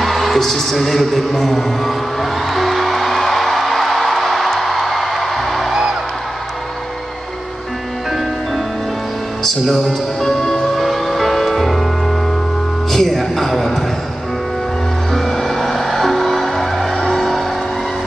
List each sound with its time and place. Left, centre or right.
0.0 s music: centre
5.7 s music: centre
9.4 s music: centre
12.9 s a sound: centre
15.1 s music: centre
17.1 s vehicle: centre